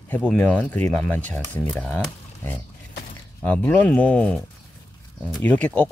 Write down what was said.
해보면 그리 만만치 않습니다. 예. 물론 뭐 이렇게